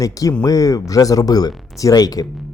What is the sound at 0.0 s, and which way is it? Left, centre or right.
Speech, left.